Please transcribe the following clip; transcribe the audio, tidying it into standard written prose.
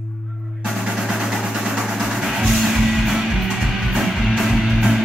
(no speech)